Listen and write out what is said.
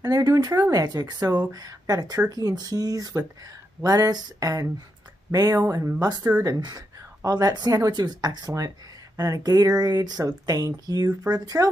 And they're doing Trail Magic. So I got a turkey and cheese with lettuce and mayo and mustard and all that sandwich. It was excellent. And then a Gatorade. So thank you for the Trail.